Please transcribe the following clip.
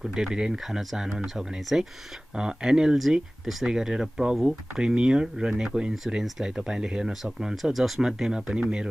Dividend Khan चाहनुहुन्छ भने चाहिँ एनएलजी, त्यसै गरेर प्रभु, प्रिमियर र नेको इन्सुरेन्सलाई तपाईँले हेर्न सक्नुहुन्छ, जसमध्येमा पनि मेरो।